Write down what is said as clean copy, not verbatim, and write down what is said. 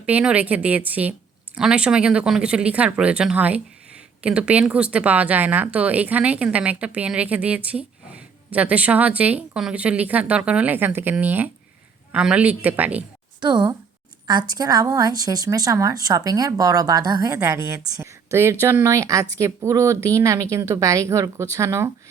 পেনও রেখে দিয়েছি। অনেক সময় কিন্তু কোনো কিছু লেখার প্রয়োজন হয়, কিন্তু পেন খুঁজতে পাওয়া যায় না। তো এখানেই কিন্তু আমি একটা পেন রেখে দিয়েছি, যাতে সহজেই কোনো কিছু লেখার দরকার হলে এখান থেকে নিয়ে আমরা লিখতে পারি। তো আজকের আবহাওয়ায় শেষমেশ আমার শপিংয়ের বড় বাধা হয়ে দাঁড়িয়েছে। তো এর জন্যই আজকে পুরো দিন আমি কিন্তু বাড়িঘর গোছানো।